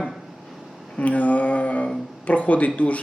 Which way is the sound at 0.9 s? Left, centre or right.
Left.